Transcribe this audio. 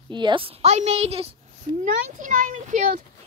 Yes. I made it 99 midfield.